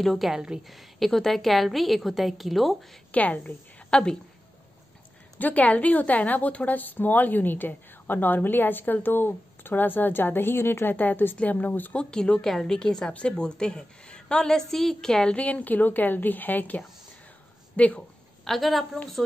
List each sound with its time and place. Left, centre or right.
0.0 s a woman's voice: centre
0.3 s a woman's voice: centre
0.7 s a woman's voice: centre
3.1 s a woman's voice: left
3.9 s a woman's voice: centre
5.4 s a woman's voice: left
11.9 s a woman's voice: centre
15.3 s a woman's voice: left
18.4 s a woman's voice: centre